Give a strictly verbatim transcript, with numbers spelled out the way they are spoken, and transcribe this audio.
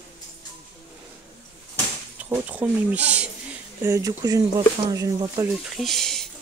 Trop, trop mimi. Euh, du coup, je ne vois pas, je ne vois pas le prix.